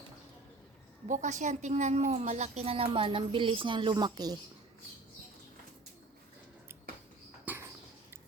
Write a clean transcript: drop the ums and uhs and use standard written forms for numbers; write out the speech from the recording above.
Bukas yan, tingnan mo, malaki na naman. Ang bilis niyang lumaki.